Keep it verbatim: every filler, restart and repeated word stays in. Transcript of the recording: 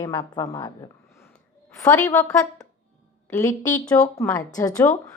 આપવામાં આવ્યો. ફરી વખત લિટ્ટી ચોકમાં જજો.